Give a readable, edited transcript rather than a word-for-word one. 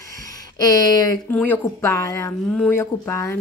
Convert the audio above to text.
Muy ocupada, muy ocupada.